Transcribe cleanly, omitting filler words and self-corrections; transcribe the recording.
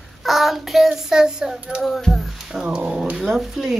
I'm Princess Aurora. Oh, lovely.